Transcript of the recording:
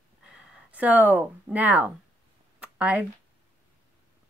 So now I've